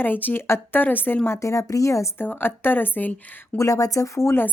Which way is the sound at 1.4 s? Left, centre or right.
Left.